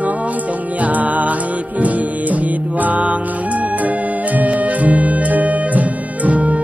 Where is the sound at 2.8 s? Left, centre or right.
Right.